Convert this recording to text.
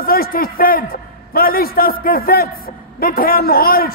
Süchtig sind, weil ich das Gesetz mit Herrn Reul.